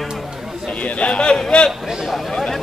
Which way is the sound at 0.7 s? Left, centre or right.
Left.